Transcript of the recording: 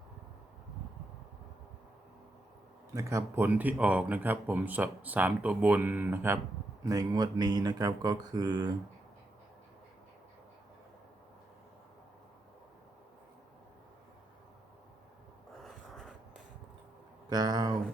นะครับผลที่ออกนะครับผม3ตัวบนนะครับในงวดนี้นะครับก็คือ 9